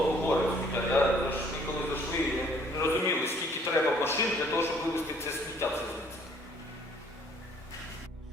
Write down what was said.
Гори сміття. Ми коли зайшли, не розуміли, скільки треба машин для того, щоб вивезти це сміття все звідси.